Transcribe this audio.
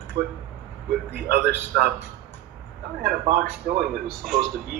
Put with the other stuff. I had a box going that was supposed to be.